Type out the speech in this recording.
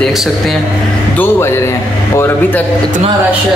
देख सकते हैं 2 बज रहे हैं और अभी तक इतना रश है।